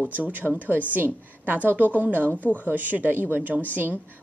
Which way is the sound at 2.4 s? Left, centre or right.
Left.